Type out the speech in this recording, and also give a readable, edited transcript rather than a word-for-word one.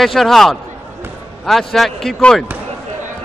Pressure hard. That's it, keep going.